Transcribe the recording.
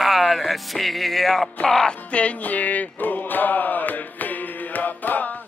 Le fia pa tegnì. Ourà, le fia pa.